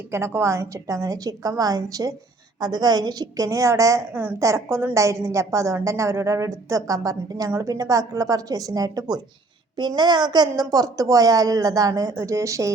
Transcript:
ചിക്കനൊക്കെ വാങ്ങിച്ചിട്ട് അങ്ങനെ ചിക്കൻ വാങ്ങിച്ച് അത് കഴിഞ്ഞ് ചിക്കന് അവിടെ തിരക്കൊന്നും ഉണ്ടായിരുന്നില്ല. അപ്പോൾ അതുകൊണ്ട് തന്നെ അവരോട് അവിടെ എടുത്ത് വെക്കാൻ പറഞ്ഞിട്ട് ഞങ്ങൾ പിന്നെ ബാക്കിയുള്ള പർച്ചേസിനായിട്ട് പോയി. പിന്നെ ഞങ്ങൾക്ക് എന്നും പുറത്ത് പോയാലുള്ളതാണ് ഒരു.